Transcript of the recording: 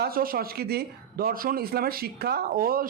ও সংস্কৃতি, দর্শন ইসলামের শিক্ষা ও।